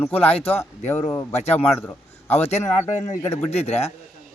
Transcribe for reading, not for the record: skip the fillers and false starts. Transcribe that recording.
ಅನುಕೂಲ ಆಯಿತು, ದೇವರು ಬಚಾವ್ ಮಾಡಿದ್ರು. ಅವತ್ತೇನು ಆಟೋ ಏನು ಈ ಕಡೆ ಬಿಟ್ಟಿದ್ರೆ.